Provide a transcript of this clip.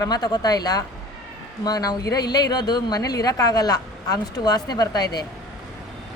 ಕ್ರಮ ತಗೋತಾ ಇಲ್ಲ. ನಾವು ಇಲ್ಲೇ ಇರೋದು, ಮನೇಲಿ ಇರೋಕ್ಕಾಗಲ್ಲ, ಅಷ್ಟು ವಾಸನೆ ಬರ್ತಾ ಇದೆ.